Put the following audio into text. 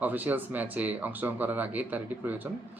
Officials ম্যাচে অংশগ্রহণ করার আগে তার এটি প্রয়োজন।